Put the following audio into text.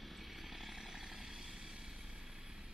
(no speech)